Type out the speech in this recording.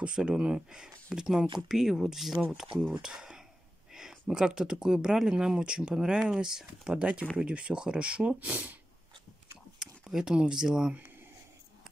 Соленую. Говорит, мам, купи. И вот взяла вот такую вот. Мы как-то такую брали, нам очень понравилось. По дате вроде все хорошо. Поэтому взяла.